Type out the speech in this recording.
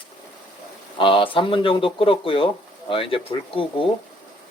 3분 정도 끓었고요. 이제 불 끄고.